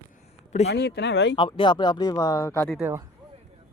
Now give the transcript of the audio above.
இப்படி. மணி எத்தனை வை? அப்படியே அப்படியே அப்படியே காட்டிகிட்டே வா.